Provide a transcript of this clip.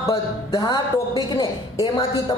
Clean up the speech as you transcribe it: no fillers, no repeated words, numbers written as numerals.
બધા ટોપિકને એમાંથી.